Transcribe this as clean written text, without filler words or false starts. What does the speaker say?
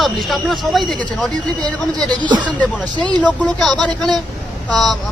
Publish, আপনারা সবাই দেখেছেন অডিও ক্লিপে এরকম যে রেজিস্ট্রেশন দেবো না, সেই লোকগুলোকে আবার এখানে।